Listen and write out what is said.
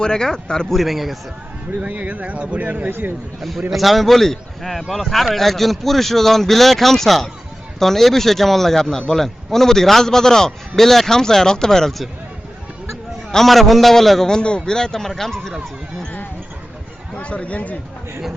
পড়ে গা তার বুড়ি ভেঙে গেছে। ভুঁড়ি ভেঙে গেছে, এখন তো ভুঁড়ি আরো বেশি হয়েছে। আচ্ছা আমি বলি, হ্যাঁ বলো স্যার। একজন পুরুষ যখন বিলে খামসা তখন এই বিষয়ে কেমন লাগে আপনার বলেন অনুভূতি? রাজবাজারও বিলে খামসা রক্ত বাইরালছে, আমার ফোন দা বলে গো, বন্ধু বিলাই তো আমার গামছা ছিড়ালছে, সরি গেঞ্জি।